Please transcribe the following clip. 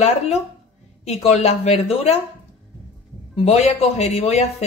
Y con las verduras voy a coger y voy a hacer.